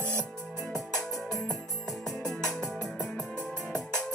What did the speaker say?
(no speech)